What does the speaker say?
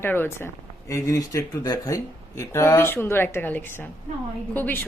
রয়েছে। এই জিনিসটা একটু দেখাই, এটা খুবই সুন্দর একটা কালেকশন, খুবই।